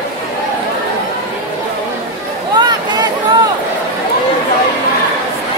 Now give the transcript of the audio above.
Boa, Pedro!